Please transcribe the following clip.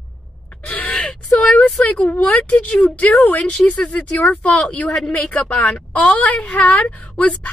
So I was like, what did you do? And she says, it's your fault. You had makeup on. All I had was